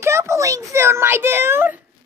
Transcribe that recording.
Koopaling soon, my dude!